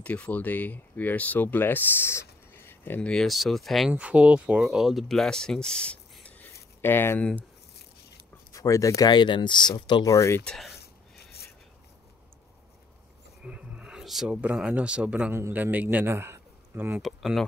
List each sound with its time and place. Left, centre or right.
0.0 s speech: centre
3.0 s speech: centre
3.9 s speech: centre
4.6 s speech: centre
6.2 s a sound: left
7.2 s speech: centre
8.5 s speech: left
9.0 s speech: left
10.0 s speech: left
13.4 s a sound: centre
14.3 s speech: centre
16.1 s a sound: right
17.0 s speech: centre